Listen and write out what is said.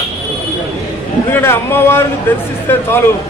ఎందుకంటే అమ్మవారిని దర్శిస్తే చాలు.